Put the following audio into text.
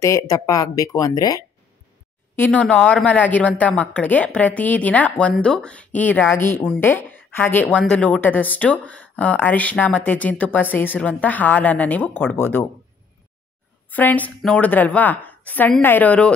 ದಪ್ಪ ಆಗಬೇಕು ಅಂದರೆ. ಇನ್ನು ನಾರ್ಮಲ್ ಆಗಿರುವಂಥ ಮಕ್ಕಳಿಗೆ ಪ್ರತಿದಿನ ಒಂದು ಈ ರಾಗಿ ಉಂಡೆ ಹಾಗೆ ಒಂದು ಲೋಟದಷ್ಟು ಅರಿಶಿನ ಮತ್ತು ಜೇನುತುಪ್ಪ ಸೇರಿಸಿರುವಂಥ ಹಾಲನ್ನು ನೀವು ಕೊಡ್ಬೋದು. ಫ್ರೆಂಡ್ಸ್, ನೋಡಿದ್ರಲ್ವಾ, ಸಣ್ಣ ಇರೋರು.